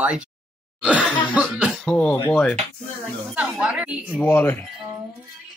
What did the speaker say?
Oh boy. Is that water? Water.